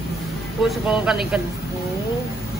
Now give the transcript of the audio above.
Puso ko kanikad ko.